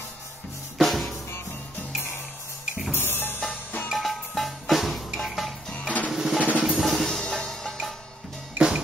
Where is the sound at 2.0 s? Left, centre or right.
Left.